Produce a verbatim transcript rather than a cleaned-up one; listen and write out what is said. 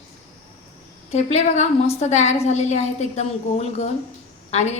थेपले बघा मस्त तयार झालेले आहेत, एकदम गोल गोल आणि.